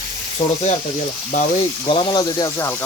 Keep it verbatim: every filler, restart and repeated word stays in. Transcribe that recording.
ছোট চাই আরেকটা দিয়ে বা ওই গলা মলা যেটা আছে হালকা।